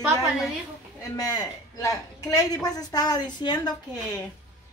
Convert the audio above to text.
Papá le dijo. La Cleidy pues estaba diciendo que